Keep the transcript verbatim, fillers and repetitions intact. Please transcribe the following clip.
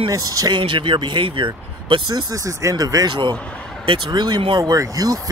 This change of your behavior. But since this is individual, it's really more where you